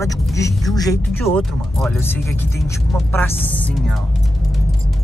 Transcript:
De um jeito ou de outro, mano. Olha, eu sei que aqui tem tipo uma pracinha, ó.